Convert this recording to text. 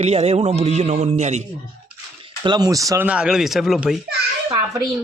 પેલી અરે હું નામ ભૂલી ગયો, નામ ન્યારી. પેલા મુસળના આગળ વેચે પેલો ભાઈ. પાપડી.